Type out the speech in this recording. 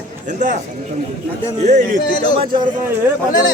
ఎంత? ఏ.